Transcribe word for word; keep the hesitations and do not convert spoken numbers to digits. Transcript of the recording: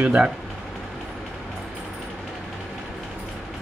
You that.